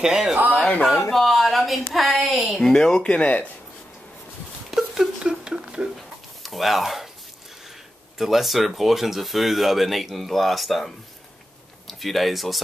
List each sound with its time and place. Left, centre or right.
0.0 s speech: centre
1.1 s speech: centre
2.7 s speech: centre
4.6 s a sound: centre
5.9 s a sound: centre
8.2 s speech: centre
11.9 s speech: centre